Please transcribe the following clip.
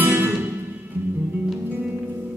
(no speech)